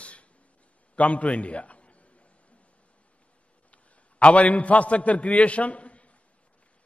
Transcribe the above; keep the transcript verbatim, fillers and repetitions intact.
Come to India. Our infrastructure creation.